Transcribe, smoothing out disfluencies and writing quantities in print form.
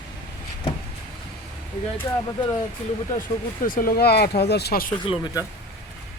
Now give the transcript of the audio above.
এই গাড়িটা আমাদের কিলোমিটার শো করতেছিল 8700 কিলোমিটার।